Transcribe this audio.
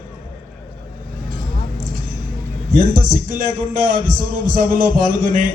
ఎంత సిగ్గు లేకుండా విశ్వరూప సభలో పాల్గొని.